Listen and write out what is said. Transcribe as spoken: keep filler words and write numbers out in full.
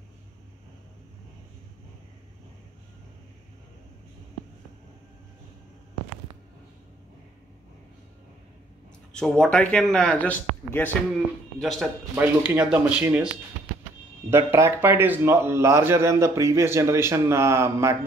So what I can uh, just guess in just at, by looking at the machine is the trackpad is not larger than the previous generation uh, MacBook.